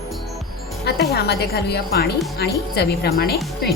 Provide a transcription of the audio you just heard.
आता ह्यामध्ये घालूया पाणी आणि चवीप्रमाणे मीठ.